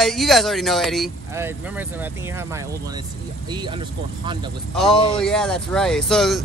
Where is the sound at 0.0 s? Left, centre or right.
Centre.